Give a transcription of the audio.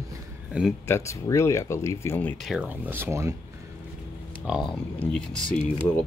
And that's really, I believe, the only tear on this one. And you can see a little